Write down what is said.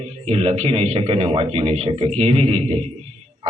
એ લખી નહીં શકે ને વાંચી નહીં શકે. એવી રીતે.